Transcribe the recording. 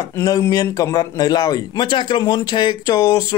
នៅមានកម្រិតនៅឡើយ។ ម្ចាស់ក្រុមហ៊ុនឆេចូល